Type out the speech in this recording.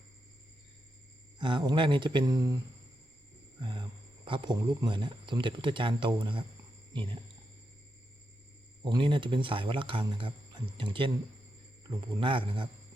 องค์แรกนี้จะเป็น พระผงรูปเหมือนนะสมเด็จพุทธจารย์โตนะครับนี่นะ องค์นี้น่าจะเป็นสายวัดระฆังนะครับ อย่างเช่น หลวงปู่นาคนะครับ